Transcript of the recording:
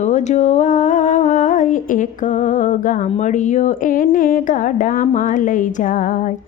જોવાય, એક ગામડિયો એને ગાડામાં લઈ જાય.